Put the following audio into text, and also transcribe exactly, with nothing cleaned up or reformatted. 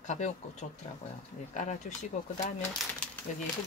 가볍고 좋더라고요. 네, 깔아주시고 그 다음에 여기.